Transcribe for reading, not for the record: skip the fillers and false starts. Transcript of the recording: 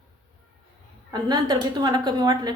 आणि नंतर बी तुम्हाला कमी वाटलं.